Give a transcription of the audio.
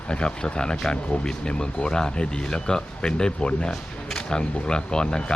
นะครับสถานการณ์โควิดในเมืองโคราชให้ดี แล้วก็เป็นได้ผลนะทางบุคลากรทางการ